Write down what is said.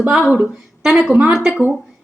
సుబాహుడు తన కుమార్తెకు